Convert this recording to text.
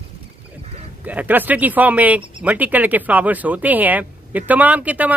Cluster की form में multi colour के फ्लावर्स होते हैं। ये तमाम के तमाम।